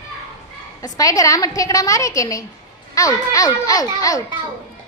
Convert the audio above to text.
Spider આમ જ ઠેકડા મારે કે નહીં? Out, out, out, out.